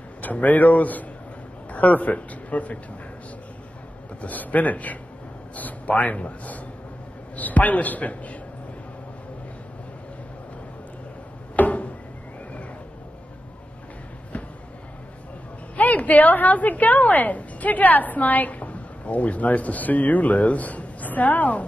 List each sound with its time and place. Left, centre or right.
0.2 s a man's voice: left
4.2 s a man's voice: left
11.5 s a sound: left
15.7 s a woman's voice: left